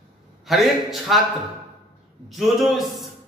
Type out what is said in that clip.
हर एक छात्र जो जो इस